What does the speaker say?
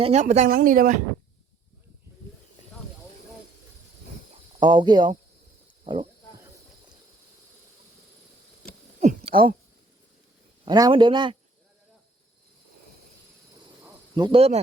ยับมาทางหลังนี่ได้ไหม อ๋อ โอเค เอา เอาลง เอาหน้าเหมือนเดิมนะ ลูกเติมนะ